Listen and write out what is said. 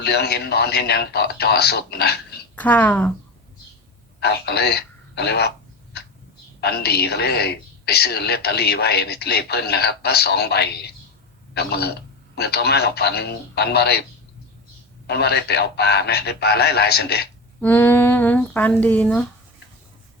เหลืองเห็นหนอนเห็นหยังต่อเจาะสดนะ ค่ะ ครับก็เลยว่า ฝันดีก็เลยไปซื้อลอตเตอรี่ไว้เลขเพิ่นนะครับมาสองใบ กับมือต่อมากับฝันว่าได้ไปเอาปลาไหมได้ปลาหลายๆสันเด้ อืมฝันดีเนาะ